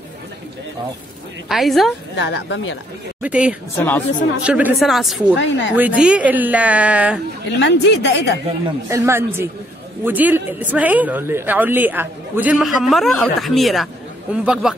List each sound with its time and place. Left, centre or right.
1.5 s a woman's voice: centre
2.1 s a woman's voice: left
3.2 s a woman's voice: centre
3.7 s speech: centre
4.4 s a woman's voice: centre
5.4 s a woman's voice: left
5.8 s a woman's voice: centre
7.4 s a woman's voice: left
8.8 s a man's voice: centre